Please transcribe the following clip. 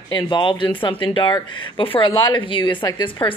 involved in something dark. But for a lot of you, it's like this person